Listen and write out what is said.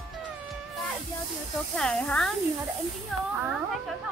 大家一定要记得收看哈女孩的 MV 哦。好。